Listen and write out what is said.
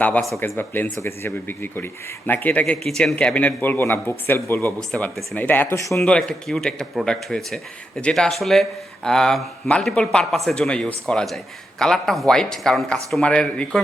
দাবা শোকেস বা plane showcase হিসেবে বিক্রি করি, নাকি এটাকে কিচেন ক্যাবিনেট বলবো না বুক সেলফ বলবো বুঝতে পারতেছি না। এটা এত সুন্দর একটা কিউট একটা প্রোডাক্ট হয়েছে, যেটা আসলে মাল্টিপল পারপাসের জন্য ইউজ করা যায়। কালারটা হোয়াইট, কারণ কাস্টমারের রিকোয়ারমেন্ট।